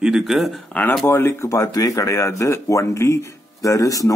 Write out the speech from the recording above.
இதுக்கு anabolic pathway கிடையாது. Only there is no